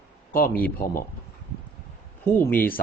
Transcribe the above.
ก็มีพอเหมาะ ผู้มี